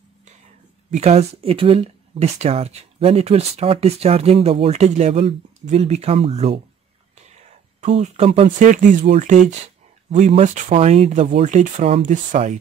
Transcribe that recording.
because it will discharge. When it will start discharging, the voltage level will become low. To compensate this voltage, we must find the voltage from this side.